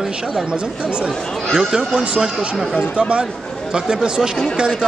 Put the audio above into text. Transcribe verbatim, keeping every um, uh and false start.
Encher d'água, mas eu não quero sair. Eu tenho condições de construir minha casa, eu trabalho. Só que tem pessoas que não querem trabalhar.